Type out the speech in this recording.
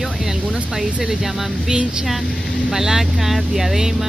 En algunos países le llaman vincha, balaca, diadema.